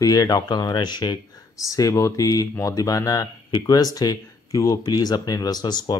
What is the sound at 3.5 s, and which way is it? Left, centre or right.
Speech, left.